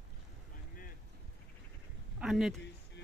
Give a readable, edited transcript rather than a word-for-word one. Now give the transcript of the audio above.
Anne.